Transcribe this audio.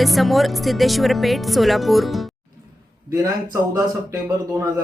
समोर, सिद्धेश्वर पेठ, सोलापूर. दिनांक 14 सप्टेंबर 2000.